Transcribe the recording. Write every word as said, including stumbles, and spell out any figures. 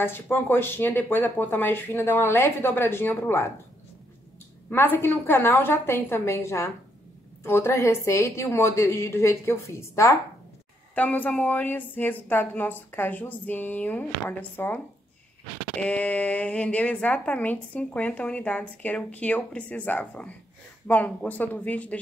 Faz tipo uma coxinha, depois a ponta mais fina dá uma leve dobradinha pro lado. Mas aqui no canal já tem também já outra receita e o modelo do jeito que eu fiz, tá? Então, meus amores, resultado do nosso cajuzinho, olha só. É, rendeu exatamente cinquenta unidades, que era o que eu precisava. Bom, gostou do vídeo?